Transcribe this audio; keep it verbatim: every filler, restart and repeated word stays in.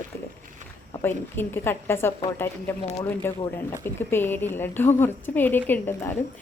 അപ്പോൾ എനിക്ക് എനിക്ക് കട്ട സപ്പോർട്ടായിട്ട് എന്റെ മോളും എന്റെ കൂടെ ഉണ്ട്. അപ്പോൾ എനിക്ക് പേടിയില്ല കേട്ടോ, കുറച്ച് പേടിയൊക്കെ ഉണ്ട് എന്നാലും.